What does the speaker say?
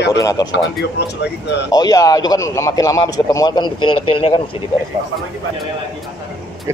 Koordinator semua. Akan di-approach lagi ke. Oh iya, itu kan makin lama habis ketemuan kan detail-detailnya kan mesti dibereskan.